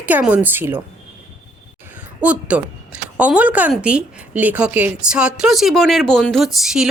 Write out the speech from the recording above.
কেমন ছিল? উত্তর, অমলকান্তি লেখকের ছাত্র জীবনের বন্ধু ছিল।